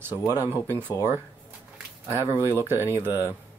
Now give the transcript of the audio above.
So what I'm hoping for, I haven't really looked at any of the